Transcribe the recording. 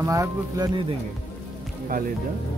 हमारे को खिला नहीं देंगे, खा लीजिए।